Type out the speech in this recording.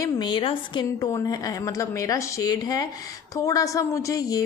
मेरा skin tone है, मतलब मेरा शेड है, थोड़ा सा मुझे ये।